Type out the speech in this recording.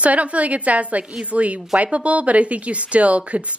So I don't feel like it's as like easily wipeable, but I think you still could